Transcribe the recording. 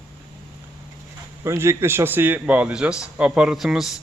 Öncelikle şaseyi bağlayacağız. Aparatımız